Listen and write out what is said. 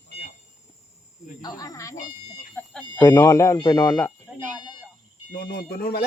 เอาอาหารให้ ไปนอนแล้ว มันไปนอนแล้ว ไปนอนแล้วเหรอ นู่น นู่น ตัวนู้นมาแล้ว